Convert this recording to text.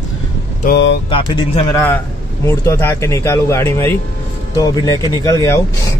तो काफ़ी दिन से मेरा मूड तो था कि निकालूँ गाड़ी मेरी, तो अभी लेके निकल गया हूँ।